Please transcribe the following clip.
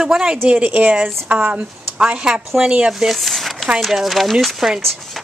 So what I did is I have plenty of this kind of newsprint.